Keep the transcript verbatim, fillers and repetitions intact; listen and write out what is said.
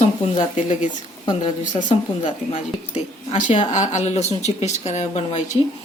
संपून जाते लगेच, पंधरा दिवसात संपून जाते माझी, विकते. अशी आलं लसूणची पेस्ट करा बनवायची.